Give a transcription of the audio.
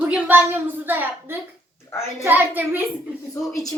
Bugün banyomuzu da yaptık. Aynen. Tertemiz. Su.